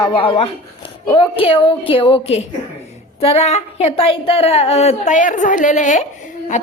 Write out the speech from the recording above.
वा वा, okay okay okay. चला, हे ताई तर तयार झालेले आहे.